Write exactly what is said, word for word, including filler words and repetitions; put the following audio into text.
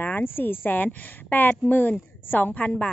ล้านสี่แสนแปดหมื่นสองพัน บาท